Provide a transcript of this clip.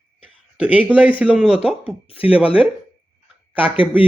তো এইগুলাই ছিল মূলত সিলেবালের কাকে।